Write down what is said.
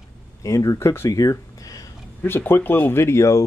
Andrew Cooksey here. Here's a quick little video.